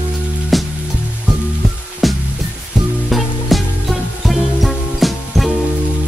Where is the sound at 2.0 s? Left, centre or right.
Centre.